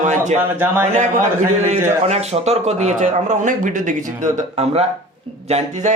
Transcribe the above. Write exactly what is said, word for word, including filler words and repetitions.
মানে জামাই মদ অনেক অনেক ভিডিও নিয়েছে, খাইয়ে দিয়েছে। অনেক সতর্ক দিয়েছে, আমরা অনেক ভিডিও দেখেছি। তো তো আমরা জানতে চাই।